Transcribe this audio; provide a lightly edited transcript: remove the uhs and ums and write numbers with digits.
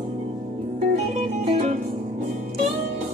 (no speech)